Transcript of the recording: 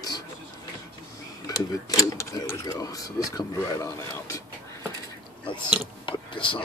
Pivoted. There we go. So this comes right on out. Let's put this on.